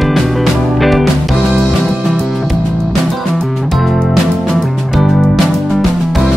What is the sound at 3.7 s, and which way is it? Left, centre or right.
Music, centre.